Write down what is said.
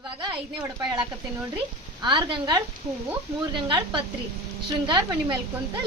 ಇವಾಗ ಐದನೇ ಒಡಪ ಹೇಳಾಕತ್ತೀನಿ ನೋಡ್ರಿ. 6 ಗಂಗಾಳ್ ಹೂವು, 3 ಗಂಗಾಳ್ ಪತ್ರಿ, ಶೃಂಗಾರ ಮಣಿ ಮೇಲೆ ಕುಂತ.